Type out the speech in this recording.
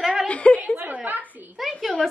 I had to cancel it. Thank you.